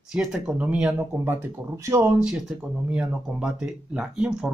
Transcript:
Si esta economía no combate corrupción, si esta economía no combate la informalidad,